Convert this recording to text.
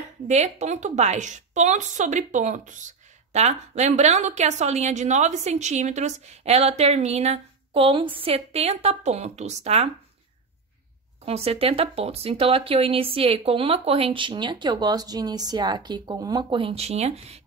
De ponto baixo, pontos sobre pontos, tá? Lembrando que a solinha de 9 centímetros, ela termina com 70 pontos, tá? Com 70 pontos. Então, aqui eu iniciei com uma correntinha, que eu gosto de iniciar aqui com uma correntinha.